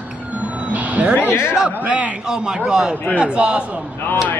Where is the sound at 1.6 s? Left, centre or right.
Right.